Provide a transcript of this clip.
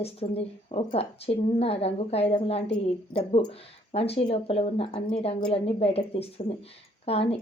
చేస్తుంది. ఒక చిన్న రంగు కాగితం లాంటి డబ్బు మనిషి లోపల ఉన్న అన్ని రంగులన్నీ బయటకు తీస్తుంది. కానీ.